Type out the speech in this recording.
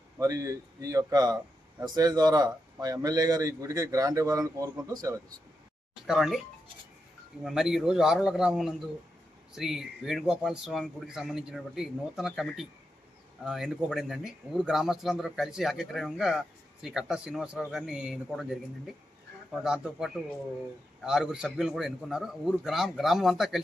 మరి ఈ యొక్క మెసేజ్ ద్వారా మా ఎమ్మెల్యే గారు ఈ గుడికి గ్రాంట్ ఇవ్వాలని కోరుకుంటూ సెలవు తీసుకుంటాం. నమస్కారం అండి. మరి ఈరోజు ఆరుల గ్రామం నందు శ్రీ వేణుగోపాల స్వామి గుడికి సంబంధించినటువంటి నూతన కమిటీ ఎన్నుకోబడిందండి. ఊరు గ్రామస్తులందరూ కలిసి ఏకగ్రీవంగా శ్రీ కట్టా శ్రీనివాసరావు గారిని ఎన్నుకోవడం జరిగిందండి. దాంతోపాటు ఆరుగురు సభ్యులను కూడా ఎన్నుకున్నారు. ఊరు గ్రామం అంతా కలిసి.